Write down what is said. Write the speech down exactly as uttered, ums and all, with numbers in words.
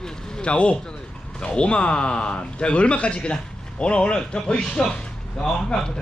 자, 오. 자, 오만. 자, 얼마까지 그냥. 오늘, 오늘, 저 보이시죠? 자, 한가.